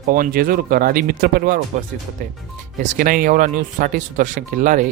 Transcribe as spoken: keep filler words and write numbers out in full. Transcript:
पवन जेजूरकर आदी मित्रपरिवार उपस्थित होते. एस के नाईन येवला न्यूजसाठी सुदर्शन किल्लारे.